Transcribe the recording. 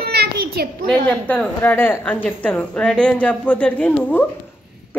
నాకు చెప్పు. నేను చెప్తాను రెడీ అని చెప్తాను. రెడీ అని చెప్పబోతే నువ్వు.